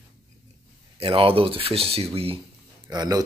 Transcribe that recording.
And all those deficiencies we know.